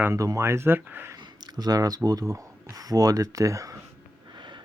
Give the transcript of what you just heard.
Рандомайзер. Зараз буду вводити.